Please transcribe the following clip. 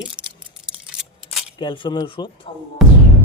ক্যালসিয়ামের ওষুধ।